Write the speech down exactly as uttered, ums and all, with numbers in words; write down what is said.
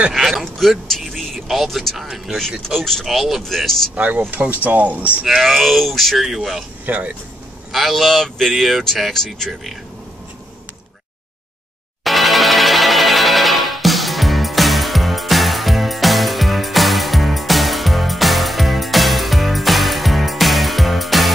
I'm good T V all the time. You should post all of this. I will post all of this. No, sure you will. All right. I love video taxi trivia.